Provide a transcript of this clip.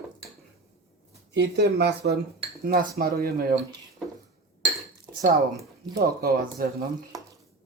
I tym masłem nasmarujemy ją całą dookoła z zewnątrz.